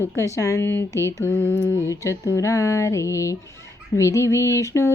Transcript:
सुख शांती तू चतुरा रे. विधी विष्णू.